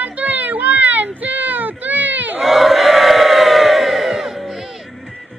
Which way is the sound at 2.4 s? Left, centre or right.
Centre.